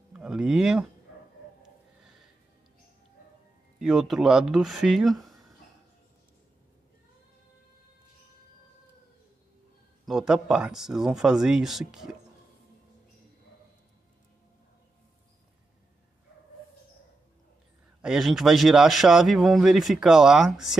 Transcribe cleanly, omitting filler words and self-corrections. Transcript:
Ali. E outro lado do fio na outra parte. Vocês vão fazer isso aqui, ó. Aí a gente vai girar a chave e vamos verificar lá se